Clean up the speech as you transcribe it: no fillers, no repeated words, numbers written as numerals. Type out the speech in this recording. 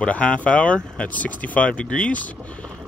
About a half hour at 65 degrees.